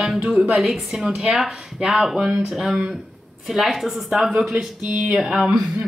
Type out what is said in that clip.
Du überlegst hin und her, ja, und vielleicht ist es da wirklich die